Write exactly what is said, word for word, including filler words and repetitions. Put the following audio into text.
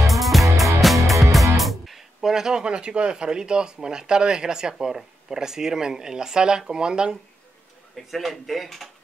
Bueno, estamos con los chicos de Farolitos. Buenas tardes, gracias por, por recibirme en, en la sala. ¿Cómo andan? Excelente.